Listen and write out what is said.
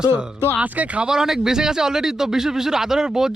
তো আজকে খাবার অনেক বেঁচে গেছে অলরেডি। তো বিশুর আদরের বোর।